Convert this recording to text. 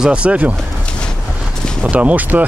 Зацепим, потому что